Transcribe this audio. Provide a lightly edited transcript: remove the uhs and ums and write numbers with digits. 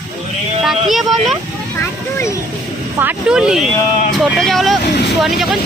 তাকিয়ে বলো। পাটুলি। ছোট যখন সোয়ানি যখন।